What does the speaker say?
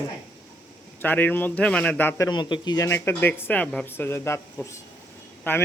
চারির মধ্যে মানে দাঁতের মতো কি যেন একটা দেখছে আর ভাবছে যে দাঁত পড়ছে। তা আমি।